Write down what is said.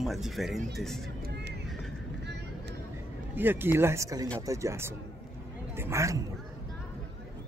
Más diferentes. Y aquí las escalinatas ya son de mármol.